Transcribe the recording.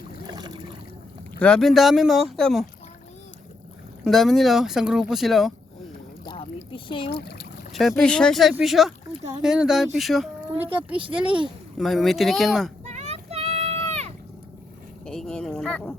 Grabe, ang dami mo. Tignan mo. Ang dami nila oh. Isang grupo sila oh. Uy, oh, dami fish eh, oh. Siya fish, ay, fish oh. Oh, dami. Ayan, ang dami fish oh. Huli ka fish, dali. May tinik yan, ma. Kaingay ng ano ko.